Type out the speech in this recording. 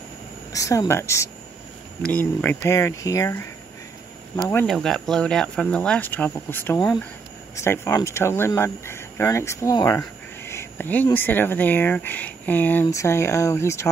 So much needing repaired here. My window got blowed out from the last tropical storm. State Farm's totaling my darn Explorer. But he can sit over there and say, oh, he's